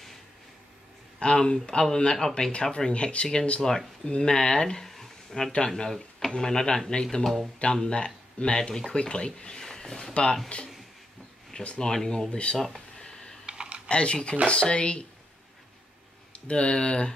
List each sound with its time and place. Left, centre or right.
1.2 s speech: left
3.6 s speech: centre
4.8 s a sound: centre
5.7 s speech: centre
10.5 s speech: left
11.8 s speech: centre
12.3 s speech: left
12.5 s speech: centre
13.5 s typing: right
13.8 s speech: left
16.4 s speech: left